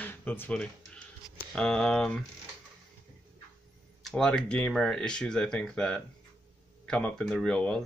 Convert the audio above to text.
That's funny. A lot of gamer issues, I think, that come up in the real world.